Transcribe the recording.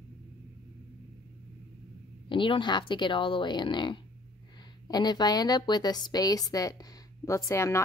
And you don't have to get all the way in there. And if I end up with a space that, let's say I'm not